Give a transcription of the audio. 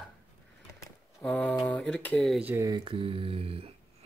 이렇게 이제 그